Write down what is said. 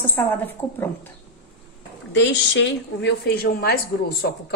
Essa salada ficou pronta. Deixei o meu feijão mais grosso, ó, por